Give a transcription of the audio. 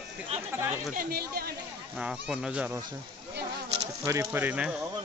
બરોબર છે. આ આખો નજારો છે ફરી ફરીને.